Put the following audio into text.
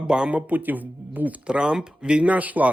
Обама, потім був Трамп. Війна йшла.